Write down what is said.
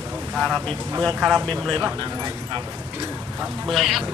คารามิมเมืองคารามิมเลยป่ะ เมือง